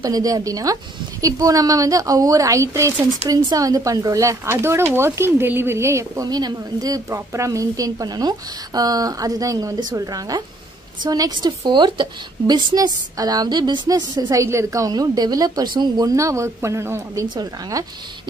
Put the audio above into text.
பண்ணுது அப்படின்னா, இப்போ நம்ம வந்து ஒவ்வொரு ஐட்ரேட்ஸ் அண்ட் ஸ்பிரிண்ட்ஸாக வந்து பண்ணுறோம்ல, அதோட ஒர்க்கிங் டெலிவரியை எப்போவுமே நம்ம வந்து ப்ராப்பராக மெயின்டைன் பண்ணணும். அதுதான் இங்கே வந்து சொல்கிறாங்க. So next fourth, business, அதாவது பிஸ்னஸ் சைடில் இருக்கவங்களும் டெவலப்பர்ஸும் ஒன்றா ஒர்க் பண்ணணும் அப்படின்னு சொல்கிறாங்க.